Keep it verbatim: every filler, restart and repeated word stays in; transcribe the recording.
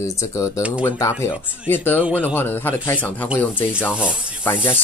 这个德恩温搭配哦，因为德恩温的话呢，他的开场他会用这一招吼，把人家。